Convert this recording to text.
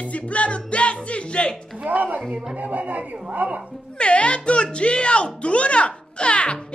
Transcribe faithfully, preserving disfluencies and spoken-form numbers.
Esse plano desse jeito. Medo de altura? Ah,